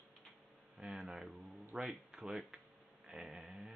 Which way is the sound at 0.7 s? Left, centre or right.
Centre.